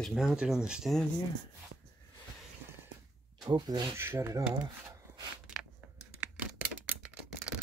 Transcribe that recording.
Is mounted on the stand here. Hopefully I don't shut it off.